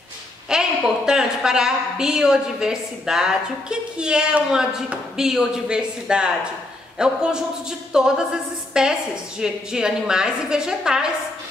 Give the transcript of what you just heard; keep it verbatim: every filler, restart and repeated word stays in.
É importante para a biodiversidade. O que que é uma biodiversidade? É o conjunto de todas as espécies de, de animais e vegetais.